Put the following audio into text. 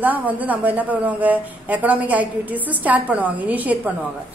தான் வந்து நம்ம என்ன பண்ணுவாங்க, economic activities start பண்ணுவாங்க, இனிஷியேட் பண்ணுவாங்க.